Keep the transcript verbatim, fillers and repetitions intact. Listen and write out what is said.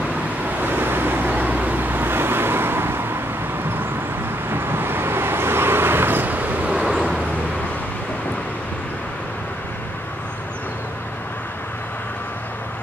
(no speech)